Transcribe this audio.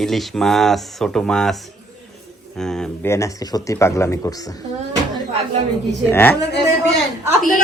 ইলিশ মাছ, ছোট মাছ। হ্যাঁ, বেন আজকে সত্যি পাগলামি করছে। হ্যাঁ।